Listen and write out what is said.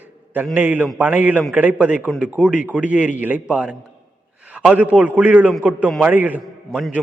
தென்னையிலும் பனையிலும் கிடைப்பதைக் கொண்டு கூடி குடியேறி இளைப்பாருங்கள். அதுபோல் குளிரிலும் கொட்டும் மழையிலும் மஞ்சும்.